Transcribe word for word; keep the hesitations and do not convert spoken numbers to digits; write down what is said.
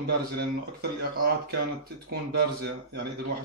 بارزة، لأنه أكثر الإيقاعات كانت تكون بارزة، يعني إذا الواحد.